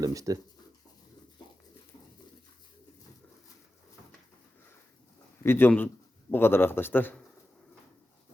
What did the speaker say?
Söylemişti. Videomuz bu kadar arkadaşlar.